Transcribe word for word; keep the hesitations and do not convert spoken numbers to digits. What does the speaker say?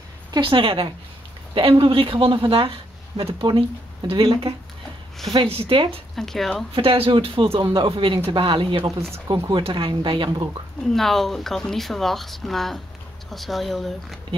Kirsten Redder, de M-rubriek gewonnen vandaag met de pony, met de Willeke. Gefeliciteerd. Dankjewel. Vertel eens hoe het voelt om de overwinning te behalen hier op het concoursterrein bij Jan Broek. Nou, ik had het niet verwacht, maar het was wel heel leuk.